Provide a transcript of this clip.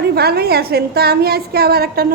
ভালোই আছেন। তো আমি আজকে আবার একটা।